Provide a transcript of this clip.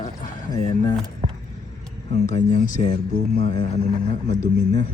Ayan na. Ang kanyang servo, ano na nga, madumi na.